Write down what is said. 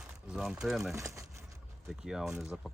За антени. Такі, а вони запаковані.